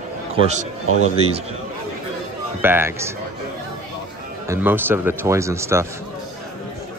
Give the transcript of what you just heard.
Of course, all of these bags and most of the toys and stuff.